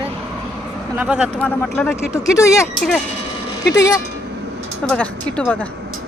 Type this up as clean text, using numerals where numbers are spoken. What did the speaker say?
आणि बघा, तुम्हाला म्हटलं ना, किटू, किटू ये इकडे, किटू ये. हे बघा, किटू बघा.